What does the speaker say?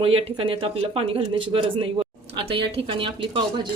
या ठिकाणी आता आपल्याला पाणी घालण्याची गरज नाही. आता या ठिकाणी आपली पावभाजी.